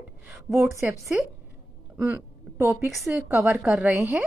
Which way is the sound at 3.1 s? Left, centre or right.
Right.